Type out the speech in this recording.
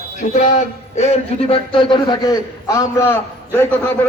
সুতরাং এর যদি ব্যত্যয় করে থাকে, আমরা যে কথা বলে।